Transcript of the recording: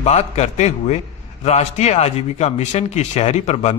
बात करते हुए राष्ट्रीय आजीविका मिशन की शहरी प्रबंधक।